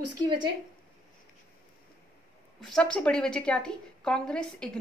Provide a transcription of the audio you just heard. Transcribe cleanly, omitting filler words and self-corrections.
उसकी वजह, सबसे बड़ी वजह क्या थी? कांग्रेस।